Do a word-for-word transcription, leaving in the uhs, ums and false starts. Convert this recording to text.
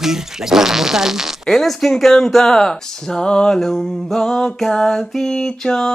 La espada mortal. Él es quien canta Solo un bocadillo.